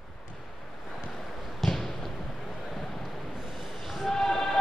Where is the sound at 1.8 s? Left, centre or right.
Centre.